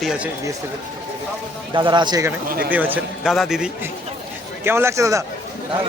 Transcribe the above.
আছে বিএসএফ দাদারা আছে এখানে, দেখতেই পাচ্ছেন। দাদা দিদি, কেমন লাগছে দাদা?